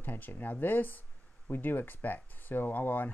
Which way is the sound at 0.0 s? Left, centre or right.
Left.